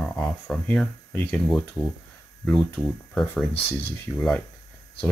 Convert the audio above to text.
Or off from here, or you can go to Bluetooth preferences if you like. So.